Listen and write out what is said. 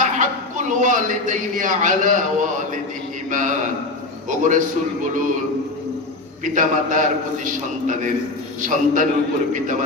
হাক্কুল ওয়ালিদাইনি আলা ওয়ালিদিহিমা। ওগো রাসূল বলুন, পিতামাতার প্রতি সন্তানের, সন্তানের উপর পিতামাতার।